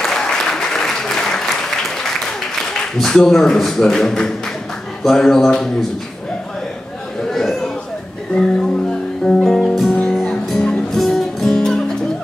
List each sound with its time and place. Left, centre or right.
0.0 s applause: centre
2.7 s a man's voice: centre
7.2 s chatter: centre
9.2 s music: centre